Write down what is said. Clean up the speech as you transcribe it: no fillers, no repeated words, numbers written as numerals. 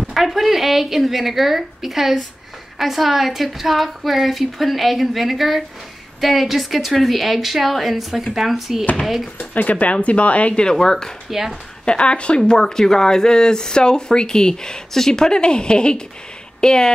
I put an egg in vinegar because I saw a TikTok where if you put an egg in vinegar, then it just gets rid of the eggshell and it's like a bouncy egg. Like a bouncy ball egg? Did it work? Yeah. It actually worked, you guys. It is so freaky. So she put an egg in.